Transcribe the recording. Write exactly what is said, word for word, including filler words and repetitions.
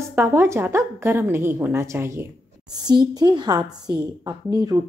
तवा ज़्यादा गर्म नहीं होना चाहिए। सीधे हाथ से अपनी रोटी।